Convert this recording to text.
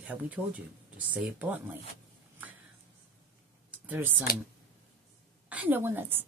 Have we told you? Just say it bluntly. There's some, I know one that's